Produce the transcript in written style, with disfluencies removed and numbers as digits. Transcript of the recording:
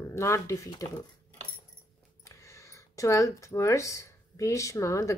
Not defeatable. 12th verse. Bheeshma, the